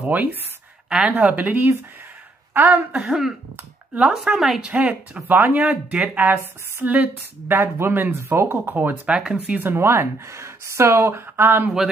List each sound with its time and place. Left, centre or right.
0.0 s a woman's voice: right
3.0 s speech: centre
5.3 s a woman's voice: right
9.1 s speech: centre
9.6 s speech: right